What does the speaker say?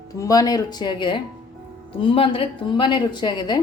ತುಂಬಾ ರುಚಿಯಾಗಿದೆ. ತುಂಬ ಅಂದರೆ ತುಂಬಾ ರುಚಿಯಾಗಿದೆ.